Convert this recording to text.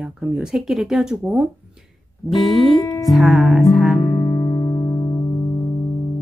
그럼 요 새끼를 떼어주고 미, 4, 3.